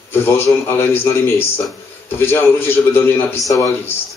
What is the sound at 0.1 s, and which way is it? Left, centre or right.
A man's voice, left.